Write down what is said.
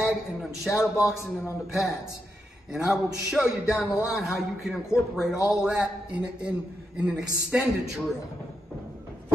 And on shadow boxing and on the pads. And I will show you down the line how you can incorporate all of that in an extended drill.